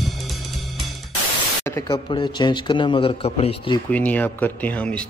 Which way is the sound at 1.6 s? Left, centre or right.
Centre.